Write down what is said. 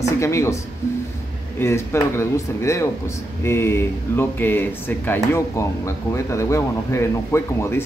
Así que amigos, espero que les guste el video. Pues lo que se cayó con la cubeta de huevo no fue como dice.